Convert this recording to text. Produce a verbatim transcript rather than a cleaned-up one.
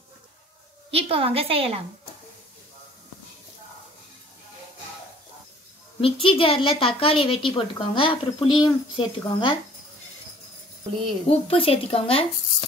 இப்போ வாங்க செய்யலாம். மிக்சி ஜாரில் தக்காளியை வெட்டி போட்டுக்கோங்க. அப்புறம் புளியும் சேர்த்துக்கோங்க. புளி, உப்பு சேர்த்துக்கோங்க.